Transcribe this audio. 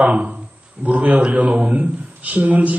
무릎에 올려놓은 신문지.